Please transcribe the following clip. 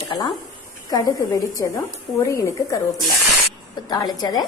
கடுகு வெடித்ததும் ஒரு இனுக்கு கருவேப்பிலை. தாளிச்சதை.